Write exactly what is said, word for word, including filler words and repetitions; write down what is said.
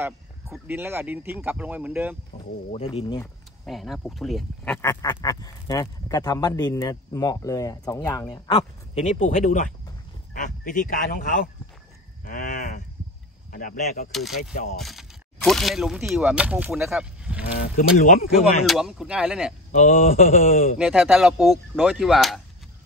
ขุดดินแล้วก็ดินทิ้งกลับลงไปเหมือนเดิม โอ้โหได้ดินเนี่ยแม่น่าปลูกทุเรียน นะกระทำบ้านดินเนี่ยเหมาะเลยอ่ะสองอย่างเนี่ยเอ้าทีนี้ปลูกให้ดูหน่อยอ่ะวิธีการของเขาอ่าอันดับแรกก็คือใช้จอบ ขุดในหลุมที่ว่าแมคโครขุดนะครับ อ่าคือมันหลวม คือว่ามันหลวมขุดง่ายแล้วเนี่ย เออ เนี่ยถ้าถ้าเราปลูกโดยที่ว่า